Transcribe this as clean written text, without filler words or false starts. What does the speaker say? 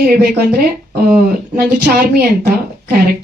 ಹೇಳ್ಬೇಕಂದ್ರೆ ನಂದು ಚಾರ್ಮಿ ಅಂತ ಕ್ಯಾರೆಕ್ಟರ್.